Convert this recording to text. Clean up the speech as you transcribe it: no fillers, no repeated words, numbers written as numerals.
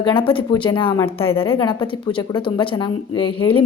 ಗಣಪತಿ ಪೂಜೆನ ಮಾಡ್ತಾ ಇದ್ದಾರೆ. ಗಣಪತಿ ಪೂಜೆ ಕೂಡ ತುಂಬ ಚೆನ್ನಾಗಿ ಹೇಳಿ.